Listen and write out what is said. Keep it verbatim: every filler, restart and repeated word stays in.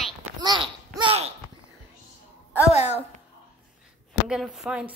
Oh well. I'm gonna find.